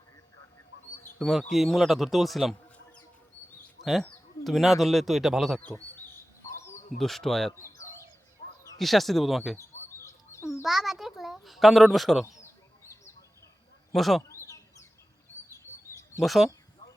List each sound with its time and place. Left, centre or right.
1.2 s a man's voice: centre
3.8 s a sound: left
4.4 s a man's voice: centre
7.0 s a man's voice: centre
7.6 s bird: left
8.8 s a man's voice: centre
10.0 s chicken: left
10.6 s a sound: centre
13.9 s speech: centre
14.2 s bird: left
16.2 s a man's voice: centre